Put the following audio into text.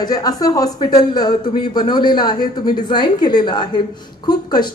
पाहिजे असं हॉस्पिटल तुम्ही बनवलेलं आहे, तुम्ही डिझाईन केलेलं आहे. खूप कष्ट.